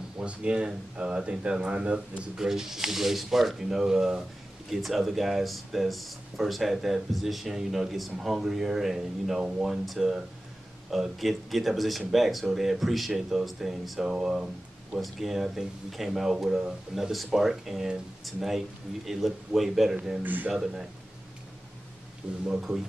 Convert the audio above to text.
Once again, I think that lineup is a great spark. It gets other guys that's first had that position, gets them hungrier and, one to get that position back so they appreciate those things. So once again, I think we came out with another spark, and tonight it looked way better than the other night. We were more cohesive.